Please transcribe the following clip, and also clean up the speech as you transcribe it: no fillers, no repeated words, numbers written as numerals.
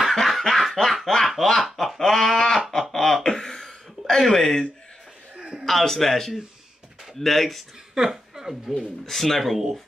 Anyways, I'm smashing. Next, Whoa. Sniper Wolf.